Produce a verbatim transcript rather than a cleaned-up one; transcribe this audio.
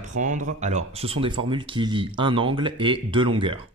Apprendre. Alors, ce sont des formules qui lient un angle et deux longueurs.